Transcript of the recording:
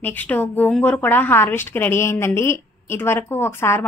Next గోంగూర కూడా హార్వెస్ట్కి ready అయిందండి. ఇదివరకు ఒకసారి.